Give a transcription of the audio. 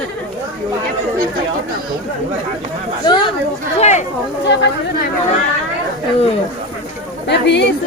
ลุงช่วยค่อยซื้อหน่อย เออ แม่พี่